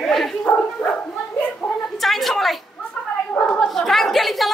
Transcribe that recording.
चाहिन्छ मलाई। Prime television.